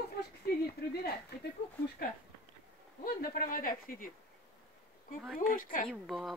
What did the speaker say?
Кукушка сидит, Рубина. Это кукушка. Вон на проводах сидит. Кукушка. Вот такие.